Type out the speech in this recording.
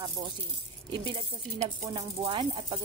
Bossing. Ibilad sa sinag po ng buwan at pag